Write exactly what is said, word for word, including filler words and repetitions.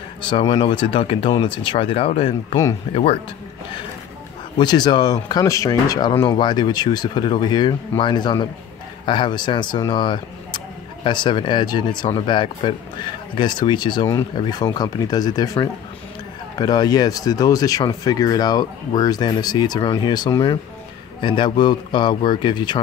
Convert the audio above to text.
So I went over to Dunkin' Donuts and tried it out, and boom, it worked. Which is uh, kind of strange. I don't know why they would choose to put it over here. Mine is on the, I have a Samsung uh, S seven Edge and it's on the back, but I guess to each his own. Every phone company does it different. But uh, yeah, it's to those that's trying to figure it out, where's the N F C? It's around here somewhere. And that will uh, work if you're trying